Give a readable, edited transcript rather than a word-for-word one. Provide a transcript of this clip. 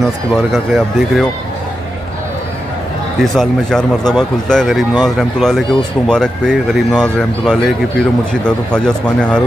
नवाज़ की बारगाह का आप देख रहे हो। ये साल में 4 मरतबा खुलता है। गरीब नवाज़ रहमतुल्लाह अलैह के उस मुबारक पे गरीब नवाज़ रहमतुल्लाह अलैह के पीर मुर्शिद हज़रत ख्वाजा उस्मान।